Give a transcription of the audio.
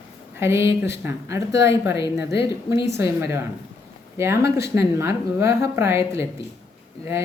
ഹരേ കൃഷ്ണ. അടുത്തതായി പറയുന്നത് രുക്മിണി സ്വയംവരമാണ്. രാമകൃഷ്ണന്മാർ വിവാഹപ്രായത്തിലെത്തി.